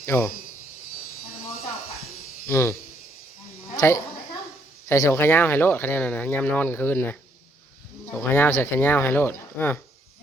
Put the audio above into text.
โอ้ ใส่โสงขายาวให้โลด คะแนนน่ะนะ ยามนอนกลางคืนนะ โสงขายาว เสื้อแขนยาวให้โลด